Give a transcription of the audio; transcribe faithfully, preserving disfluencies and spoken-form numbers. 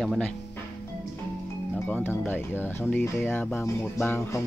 Bên này nó có thằng đẩy Sony T A ba một ba không.